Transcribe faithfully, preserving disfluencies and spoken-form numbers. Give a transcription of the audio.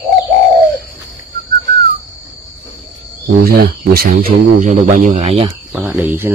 Gù xem nào, buổi sáng xuống gù xem được bao nhiêu cái nhá. Các bạn để ý xem.